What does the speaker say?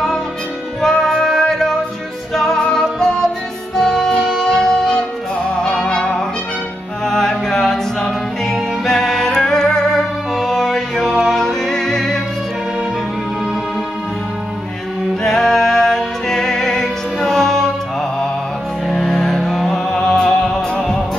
Why don't you stop all this small talk? I've got something better for your lips to do, and that takes no talk at all.